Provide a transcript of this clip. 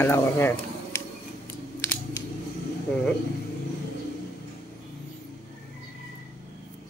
Lâu nha. Ừ.